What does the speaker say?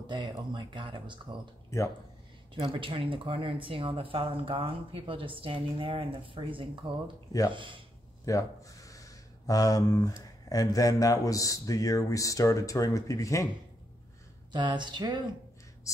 Day. Oh my God, it was cold. Yeah. Do you remember turning the corner and seeing all the Falun Gong people just standing there in the freezing cold? Yeah. Yeah. And then that was the year we started touring with B.B. King. That's true.